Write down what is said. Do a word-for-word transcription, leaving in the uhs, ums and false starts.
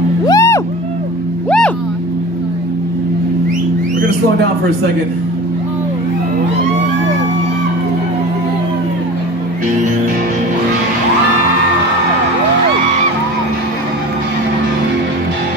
Woo! Woo! We're gonna slow down for a second.